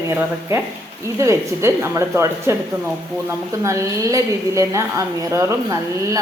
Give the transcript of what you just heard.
മിററൊക്കെ ഇത് വെച്ചിട്ട് നമ്മൾ തുടച്ചെടുത്ത് നോക്കൂ. നമുക്ക് നല്ല രീതിയിൽ തന്നെ ആ മിററും നല്ല